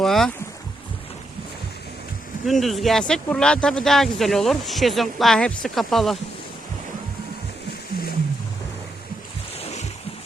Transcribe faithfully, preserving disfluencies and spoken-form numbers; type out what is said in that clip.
Gündüz gelsek buralar tabii daha güzel olur. Şezlonglar hepsi kapalı.